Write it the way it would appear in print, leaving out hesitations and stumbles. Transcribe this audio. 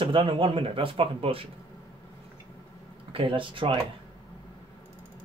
Done in 1 minute. That's fucking bullshit. Okay, let's try.